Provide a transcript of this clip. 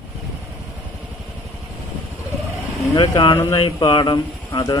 നിങ്ങൾ കാണുന്ന ഈ പാടം.